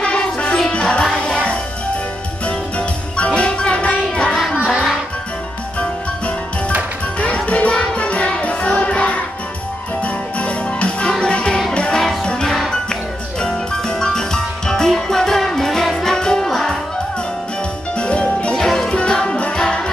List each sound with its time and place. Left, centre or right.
0.0 s music: left
3.3 s music: centre
7.2 s music: left; by 16.7 s centre
17.9 s music: left
18.5 s music: centre
18.9 s music: centre